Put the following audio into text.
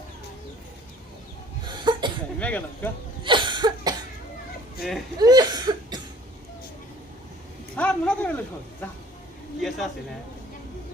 গেলাম। স্যার মনে করে গেল যা কি আছে আছে না।